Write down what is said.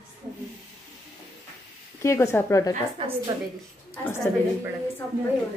के को छ प्रडक्ट? अस्ट्रबेरी। सबै।